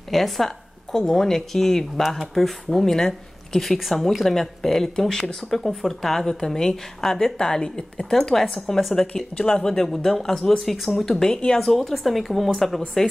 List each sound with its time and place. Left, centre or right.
0.1 s speech: centre
9.0 s speech: left
9.6 s speech: centre
11.1 s speech: centre